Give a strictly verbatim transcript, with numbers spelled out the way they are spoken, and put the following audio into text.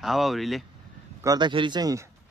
हावाहुरीले गर्दाखेरि चाहिँ।